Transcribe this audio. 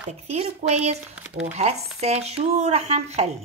كثير كويس. وهسه شو راح نخلي؟